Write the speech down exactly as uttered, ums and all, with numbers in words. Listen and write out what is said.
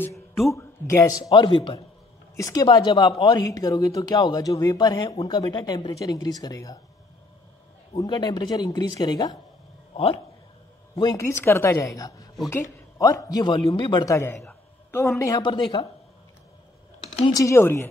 To gas और vapour. इसके बाद जब आप और हीट करोगे तो क्या होगा, जो वेपर है उनका बेटा टेम्परेचर इंक्रीज करेगा, उनका टेम्परेचर इंक्रीज करेगा और वो इंक्रीज करता जाएगा, ओके, और ये वॉल्यूम भी बढ़ता जाएगा। तो हमने यहाँ पर देखा तीन चीजें हो रही हैं।